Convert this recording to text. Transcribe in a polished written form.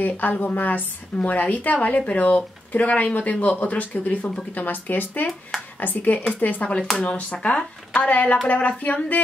Algo más moradita, ¿vale? Pero creo que ahora mismo tengo otros que utilizo un poquito más que este. Así que este de esta colección lo vamos a sacar. Ahora, en la colaboración de